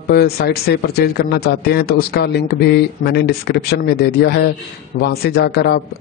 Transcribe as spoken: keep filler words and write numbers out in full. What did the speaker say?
Site से purchase करना चाहते हैं तो उसका लिंक भी मैंने डिस्क्रिप्शन में दे दिया है, वहां से जाकर आप।